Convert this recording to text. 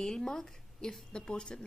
Mark if the person.